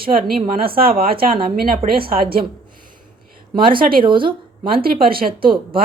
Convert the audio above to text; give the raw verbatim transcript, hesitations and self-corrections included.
ఈశ్వర్ని మనసా వాచా నమ్మినప్పుడే సాధ్యం. మరుసటి రోజు మంత్రి పరిషత్తు.